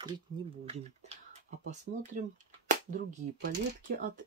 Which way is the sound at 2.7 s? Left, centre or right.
Centre.